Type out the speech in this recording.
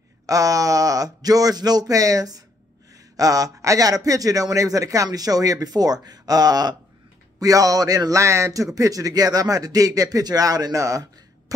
George Lopez. I got a picture of them when they was at a comedy show here before. We all in a line, took a picture together. I'm gonna have to dig that picture out and